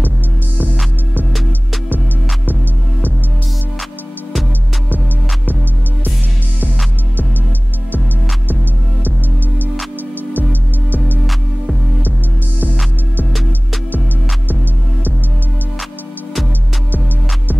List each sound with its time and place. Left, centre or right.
4.9 s music: right
10.3 s music: right